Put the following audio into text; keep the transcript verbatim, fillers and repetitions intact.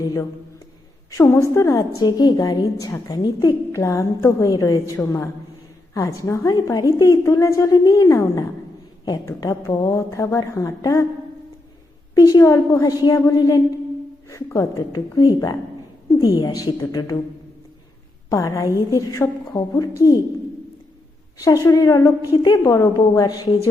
বলিল, সমস্ত রাত জেগে গাড়ির ঝাঁকানিতে ক্লান্ত হয়ে রয়েছ মা, আজ না হয় বাড়িতেই তোলা জলে নিয়ে নাও না, এতটা পথ আবার হাঁটা। পিসি অল্প হাসিয়া বলিলেন, কতটুকুই বা, দিয়ে আসি দুটো ডুব। পাড়ায় এদের সব খবর কি? শাশুড়ির অলক্ষিতে বড় বউ আর সেজ।